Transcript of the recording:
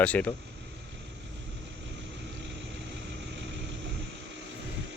હશે તો.